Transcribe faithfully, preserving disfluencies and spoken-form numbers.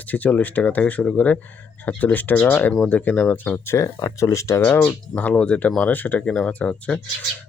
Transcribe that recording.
ছেচল্লিশ টাকা থেকে শুরু করে সাতচল্লিশ টাকা এর মধ্যে কেনা বেচা হচ্ছে। আটচল্লিশ টাকা ভালো যেটা মানে সেটা কেনা বেচা হচ্ছে।